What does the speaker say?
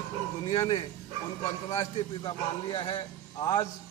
पूरी दुनिया ने उनको अंतर्राष्ट्रीय पिता मान लिया है। आज।